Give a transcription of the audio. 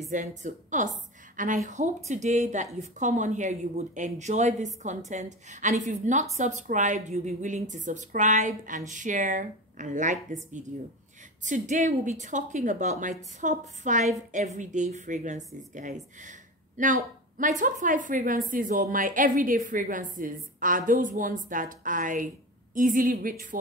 Present to us. And I hope today that you've come on here, you would enjoy this content. And if you've not subscribed, you'll be willing to subscribe and share and like this video. Today we'll be talking about my top 5 everyday fragrances, guys. Now, my top 5 fragrances or my everyday fragrances are those ones that I easily reach for.